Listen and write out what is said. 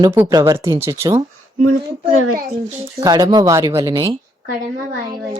మునుపు ప్రవర్తించుచు. మునుపు ప్రవర్తించుచు. కడమ వారి వలనే. కడమ వారి వలె.